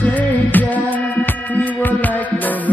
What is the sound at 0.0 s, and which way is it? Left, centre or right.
Music, left.